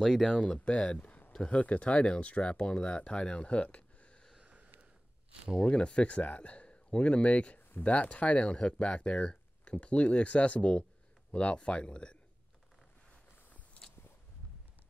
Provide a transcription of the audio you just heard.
Lay down on the bed to hook a tie-down strap onto that tie-down hook. Well, we're gonna fix that. We're gonna make that tie-down hook back there completely accessible without fighting with it.